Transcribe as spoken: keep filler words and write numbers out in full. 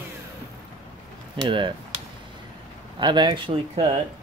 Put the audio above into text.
Look at that. I've actually cut.